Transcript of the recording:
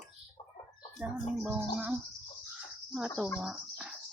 Daming bunga. Nakatuwa.